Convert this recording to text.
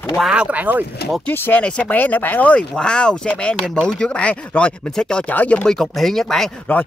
Wow các bạn ơi, một chiếc xe này xe ben nè bạn ơi. Wow, xe ben nhìn bự chưa các bạn. Rồi mình sẽ cho chở zombie cục điện nha các bạn. Rồi.